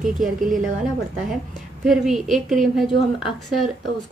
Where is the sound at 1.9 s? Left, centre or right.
Centre.